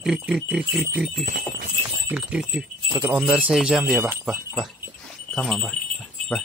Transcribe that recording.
Bakın onları seveceğim diye bak bak bak. Tamam bak bak bak.